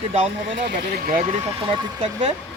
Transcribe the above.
Down হবে না, battery gravity সবসময় ঠিক থাকবে।